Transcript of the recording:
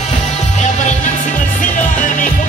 Para el máximo estilo de mi.